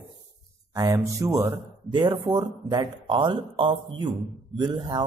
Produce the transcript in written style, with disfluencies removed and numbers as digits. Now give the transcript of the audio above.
I am sure, therefore, that all of you will have.